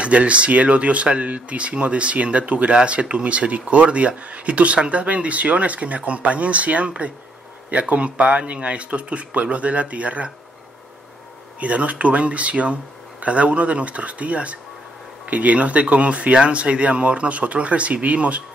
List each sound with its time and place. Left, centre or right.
0.0 s speech: right
11.6 s speech: right